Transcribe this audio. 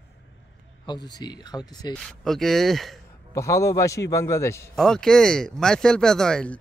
How to say? Okay. Bhalobashi Bangladesh. Okay, myself as well.